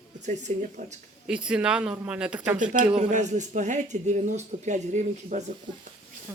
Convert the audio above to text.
Оце синя пачка. І ціна нормальна, так там же А тепер кілограм. привезли спагетті 95 гривень хіба закупка.